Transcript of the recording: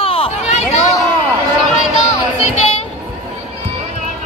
落ち着いて。